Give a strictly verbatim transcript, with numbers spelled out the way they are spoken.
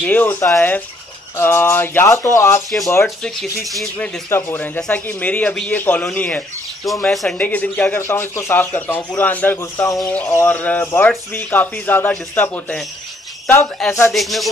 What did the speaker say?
ये होता है आ, या तो आपके बर्ड्स किसी चीज़ में डिस्टर्ब हो रहे हैं, जैसा कि मेरी अभी ये कॉलोनी है तो मैं संडे के दिन क्या करता हूँ, इसको साफ़ करता हूँ, पूरा अंदर घुसता हूँ और बर्ड्स भी काफ़ी ज़्यादा डिस्टर्ब होते हैं, तब ऐसा देखने को।